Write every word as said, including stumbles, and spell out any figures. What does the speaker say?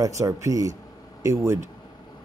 X R P, it would.